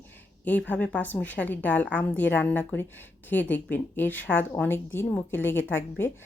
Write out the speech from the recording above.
এইভাবে পাঁচমিশালি ডাল আম দিয়ে রান্না করে খেয়ে দেখবেন, এর স্বাদ অনেক দিন মুখে লেগে থাকবে।